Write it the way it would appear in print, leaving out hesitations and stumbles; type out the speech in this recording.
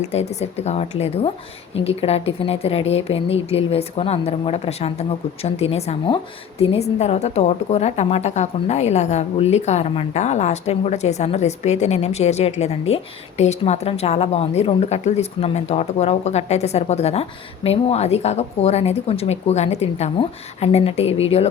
Health అయితే set కావట్లేదు. ఇంక ఇక్కడ టిఫిన్ అయితే రెడీ అయిపోయింది. ఇడ్లీలు వేసుకొని అందరం కూడా ప్రశాంతంగా కూర్చొని తినేసాము. తినేసిన తర్వాత తోటకూర టమాటా కాకుండా ఇలాగా ఉల్లి కారం అంట. లాస్ట్ టైం కూడా చేశాను. రెసిపీ అయితే నేనేం షేర్ చేయట్లేదండి. టేస్ట్ మాత్రం చాలా బాగుంది. 2 కట్టలు తీసుకున్నాం మేము తోటకూర. ఒక కట్ట అయితే సరిపోదు కదా. మేము అది కాక కూర అనేది కొంచెం ఎక్కువగానే తింటాము. అండ్ నిన్నటి వీడియోలో.